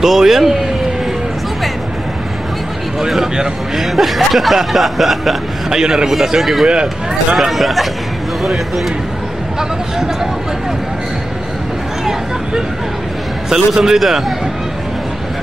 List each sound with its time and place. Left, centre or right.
0.0 s speech: centre
3.7 s speech: centre
5.7 s speech: centre
6.7 s speech: right
7.3 s speech: centre
13.5 s speech: centre